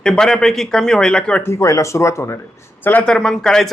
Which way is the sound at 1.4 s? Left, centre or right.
Left.